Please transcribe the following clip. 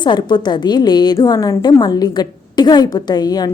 సరిపోతుంది. లేదు అని అంటే మళ్ళీ గట్టిగా అయిపోతాయి.